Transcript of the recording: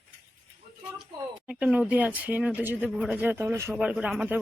একটা নদী আছে, এই নদী যদি ভরে যায় তাহলে সবার ঘরে, আমাদের।